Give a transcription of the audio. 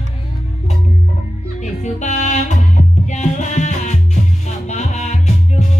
Di Subang jalan ke Bandung.